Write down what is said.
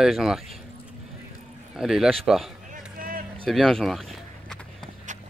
Allez Jean-Marc. Allez, lâche pas. C'est bien Jean-Marc.